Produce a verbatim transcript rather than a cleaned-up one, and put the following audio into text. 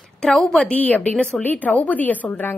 திரௌபதி அப்படின்னு சொல்லி திரௌபதியை சொல்றாங்க.